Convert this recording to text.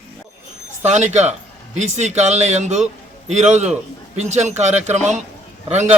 స్థానిక BC colony యందు ఈరోజు పింఛన్ కార్యక్రమం రంగ.